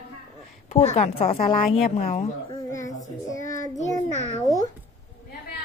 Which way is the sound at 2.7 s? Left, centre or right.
Centre.